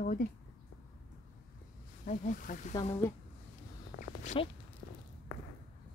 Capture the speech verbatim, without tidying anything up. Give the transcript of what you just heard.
おいで。はいはい、お膝の上。はい。